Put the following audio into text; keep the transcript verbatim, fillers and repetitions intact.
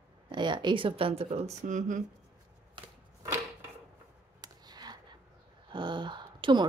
Yeah, Ace of Pentacles. Mm-hmm. Uh, two more.